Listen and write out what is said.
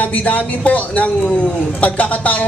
Dami po ng pagkakataon.